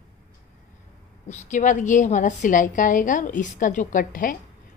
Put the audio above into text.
उसके बाद ये हमारा सिलाई का आएगा और इसका जो कट है।